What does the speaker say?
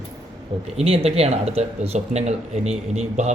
Okay, ഇനി എന്തൊക്കെയാണ് അടുത്ത സ്വപ്നങ്ങൾ? ഇനി?